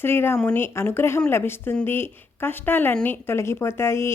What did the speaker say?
శ్రీరాముని అనుగ్రహం లభిస్తుంది. కష్టాలన్నీ తొలగిపోతాయి.